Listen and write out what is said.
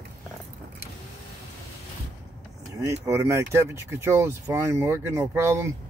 All right, automatic temperature control is fine, working, no problem.